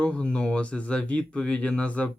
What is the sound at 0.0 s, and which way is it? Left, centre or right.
Speech, left.